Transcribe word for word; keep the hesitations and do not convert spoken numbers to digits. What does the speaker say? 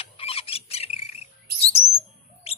(no speech)